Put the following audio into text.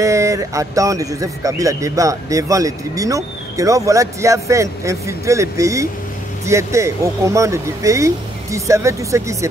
Attendre Joseph Kabila devant les tribunaux, que non, voilà, tu as fait infiltrer le pays, tu étais aux commandes du pays, tu savais tout ce qui se